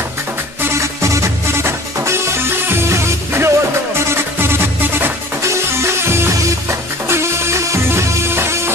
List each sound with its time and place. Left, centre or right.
0.6 s music: right